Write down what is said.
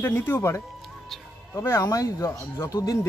নিতেও পারে। তবে আমি যতদিন।